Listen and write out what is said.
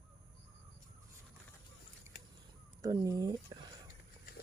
ต้นนี้